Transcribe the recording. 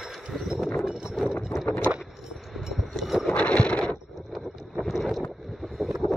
(no speech)